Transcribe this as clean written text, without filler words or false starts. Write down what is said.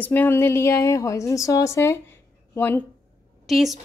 इसमें हमने लिया है हॉइजन सॉस है 1 टीस्पून।